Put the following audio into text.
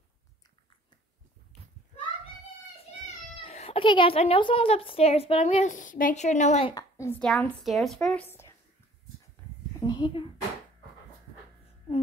Okay, guys, I know someone's upstairs, but I'm going to make sure no one is downstairs first. In here.